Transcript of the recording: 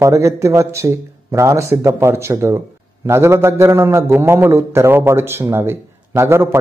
పరుగెత్తి వచ్చి మ్రాను సిద్ధపరచుదురు. నదుల దగ్గరనున్న గుమ్మములు తెరవబడుచున్నవి. నగరు.